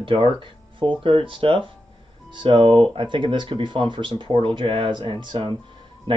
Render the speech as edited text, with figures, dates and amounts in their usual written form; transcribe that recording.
Dark FolkArt stuff. So I'm thinking this could be fun for some Portal Jazz and some